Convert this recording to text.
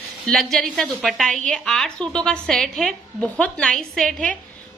Luxury सा दुपट्टा है। ये 8 सूटों का सेट है, बहुत नाइस सेट है।